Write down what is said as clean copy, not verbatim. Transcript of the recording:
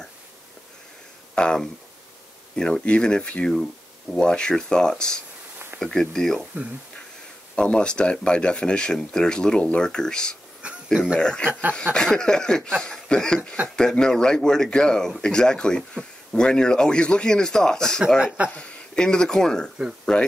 You know, even if you watch your thoughts a good deal, almost by definition, there's little lurkers in there that know right where to go exactly when you're, oh, he's looking in his thoughts, all right, into the corner, right?